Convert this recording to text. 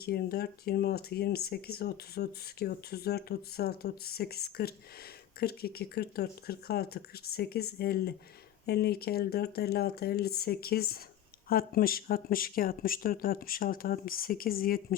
24, 26, 28, 30, 32, 34, 36, 38, 40, 42, 44, 46, 48, 50, 52, 54, 56, 58, 60, 62, 64, 66, 68, 70.